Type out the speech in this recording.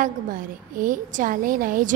મારે, એ ચાલે ના, એ.